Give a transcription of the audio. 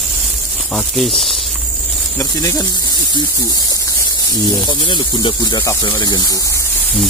Pakis. Ngertine kan ibu-ibu. Iya. Komine lho bunda-bunda kabeh maring nggenku.